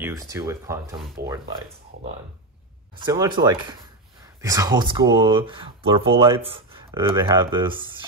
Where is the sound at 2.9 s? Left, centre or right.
Centre.